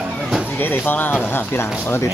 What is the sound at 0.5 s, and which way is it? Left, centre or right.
Speech, left.